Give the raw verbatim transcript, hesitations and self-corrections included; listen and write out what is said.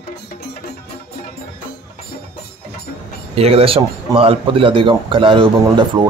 ഏകദേശം നാൽപ്പതിലധികം കലാരൂപങ്ങളുടെ ഫ്ലൂട്ട്.